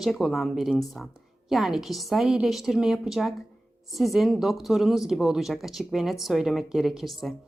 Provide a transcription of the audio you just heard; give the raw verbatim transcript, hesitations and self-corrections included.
Olan bir insan. Yani kişisel iyileştirme yapacak, sizin doktorunuz gibi olacak açık ve net söylemek gerekirse.